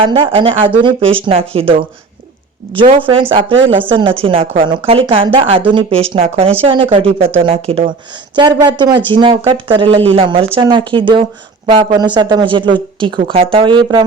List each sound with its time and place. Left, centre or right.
0.0 s speech: right